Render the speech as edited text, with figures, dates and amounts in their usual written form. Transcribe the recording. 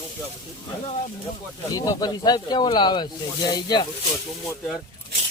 એ તો પછી સાહેબ કેવો આવે છે, જ્યાં ઈ જ્યાં. 274.